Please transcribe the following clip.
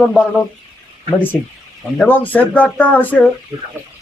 বাড়ানোর মেডিসিন। এবং সেফগার্ডটা হচ্ছে।